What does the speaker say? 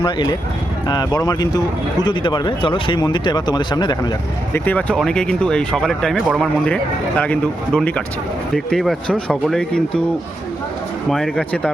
তোমরা এলে বড়মার কিন্তু পুজো দিতে পারবে। চলো সেই মন্দিরটা এবার তোমাদের সামনে দেখানো যাক। দেখতেই পাচ্ছ অনেকেই কিন্তু এই সকালের টাইমে বড়মার মন্দিরে তারা কিন্তু ডন্ডি কাটছে। দেখতেই পাচ্ছ সকলেই কিন্তু মায়ের কাছে।